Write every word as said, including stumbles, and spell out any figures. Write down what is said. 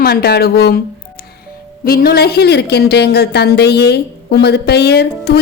மன்றாடுவோம். விண்ணுலகில் இருக்கின்ற எங்கள் தந்தையே, உமது பெயர்.